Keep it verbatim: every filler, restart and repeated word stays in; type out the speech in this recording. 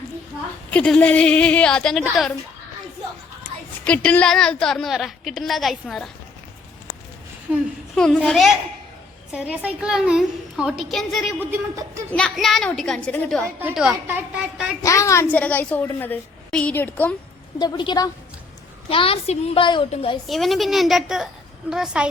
കിട്ടുന്നില്ലേ? അതങ്ങോട്ട് തുറന്ന് കിട്ടുന്നില്ല. അത് തുറന്ന് പറ. കിട്ടുന്നില്ല ഗൈസ് പറ. ഉം. ചെറിയ ചെറിയ സൈക്കിളാണ്, ഓട്ടിക്കാൻ ചെറിയ ബുദ്ധിമുട്ട്. ഞാൻ ഞാൻ ഓട്ടി കാണിച്ചു തരാം. കിട്ടുവാ, കിട്ടുവാ? ഞാൻ കാണിച്ചു തരാം ഗൈസ് ഓടുന്നത്. വീഡിയോ എടുക്കും. ഇതാ പിടിക്കടാ. ഞാൻ സിമ്പിളായി ഓട്ടും ഗൈസ്. ഇവന് പിന്നെ എന്റെ അടുത്ത്.